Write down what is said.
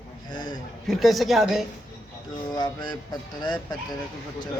है। फिर कैसे क्या आ गए? तो वहाँ पे पत्थर है, पत्थर के ऊपर चढ़।